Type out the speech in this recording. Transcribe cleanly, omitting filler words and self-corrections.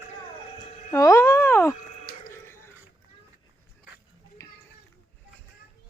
โอ้.